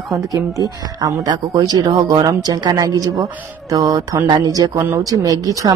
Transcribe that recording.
ଦେଖନ୍ତୁ କେମିତି। ଆଉ ମୁଁ ତାକୁ କହିଛି ରହ, ଗରମ ଚେଙ୍କା ନାଗିଯିବ, ତ ଥଣ୍ଡା ନିଜେ କରିନଉଛି ମ୍ୟାଗି ଛୁଆ।